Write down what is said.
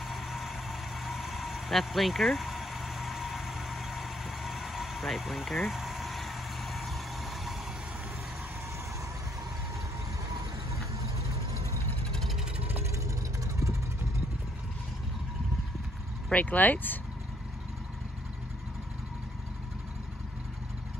Left blinker, right blinker. Brake lights.